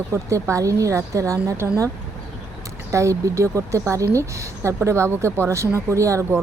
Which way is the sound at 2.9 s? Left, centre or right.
Right.